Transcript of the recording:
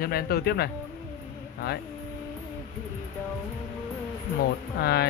Nhấn Enter tiếp này. Đấy. 1 2.